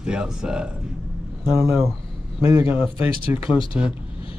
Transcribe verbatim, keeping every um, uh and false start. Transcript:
The outside. I don't know. Maybe I got my face too close to it.